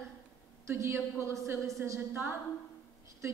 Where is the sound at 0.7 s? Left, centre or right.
Right.